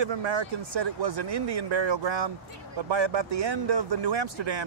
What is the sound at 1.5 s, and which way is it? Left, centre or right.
Speech, right.